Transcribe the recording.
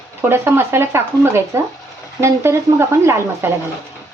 थोडासा मसाला चाखून बघायचा, नंतरच मग आपण लाल मसाला घालायचा.